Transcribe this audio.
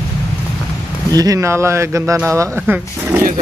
यही नाला है, गंदा नाला।